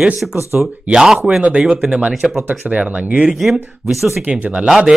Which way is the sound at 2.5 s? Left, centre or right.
Right.